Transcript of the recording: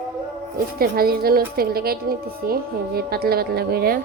উস্তে ভাজির জন্য উস্তেগুলো কেটে নিতেছি, এই যে পাতলা পাতলা করে।